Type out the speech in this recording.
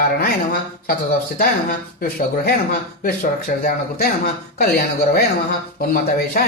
నమః, సతతస్థితాయ నమః, విశ్వగృహే నమః, విశ్వరక్షజానకృతే నమః, కళ్యాణ గురవే నమః, ఉన్మతవేషాయ.